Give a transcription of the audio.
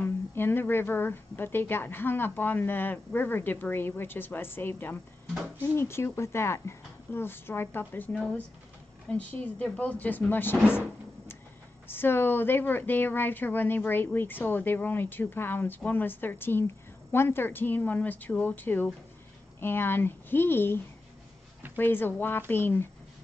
In the river, but they got hung up on the river debris, which is what saved them. Isn't he cute with that little stripe up his nose? And they're both just mushies. So they arrived here when they were 8 weeks old. They were only 2 pounds. One was 13, 113, one was 202. And he weighs a whopping